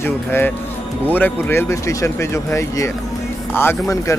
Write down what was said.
जो है Gorakhpur railway station पे जो है ये आगमन कर।